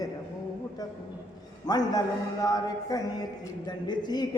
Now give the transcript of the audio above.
బోవుటకు మండలముల రెక్క నేర్చి దండి.